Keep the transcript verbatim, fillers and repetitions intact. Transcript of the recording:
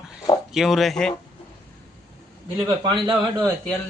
કેવું રહે. દિલીપભાઈ, પાણી લાવો હેડો તેલ.